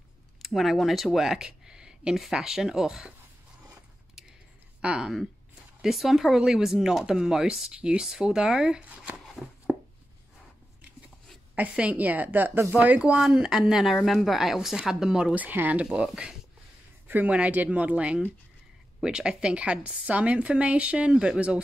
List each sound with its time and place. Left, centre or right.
0.4 s speech: centre
4.8 s speech: centre
11.5 s a woman's voice: centre
13.1 s speech: centre
15.3 s a woman's voice: right
15.8 s speech: centre
17.1 s a woman's voice: right